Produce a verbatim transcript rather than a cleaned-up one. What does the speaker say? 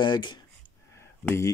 Bag, the